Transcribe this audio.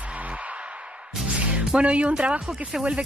Bueno, y un trabajo que se vuelve